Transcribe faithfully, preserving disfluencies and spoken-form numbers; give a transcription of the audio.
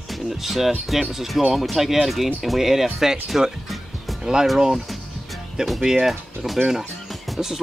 And its uh, dampness is gone. We take it out again and we add our fat to it, and later on that will be our little burner. This is